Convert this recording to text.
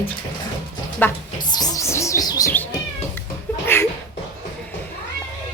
ಬಾ.